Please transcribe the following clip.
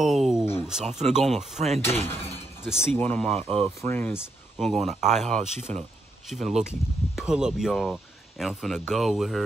Oh, so I'm finna go on a friend date to see one of my friends. We're gonna go on an IHOP. She finna low-key pull up, y'all, and I'm finna go with her.